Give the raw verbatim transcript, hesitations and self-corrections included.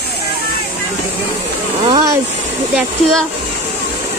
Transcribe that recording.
À, đẹp chưa?